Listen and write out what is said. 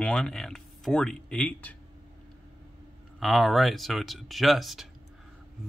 1 and 48. All right, so it's just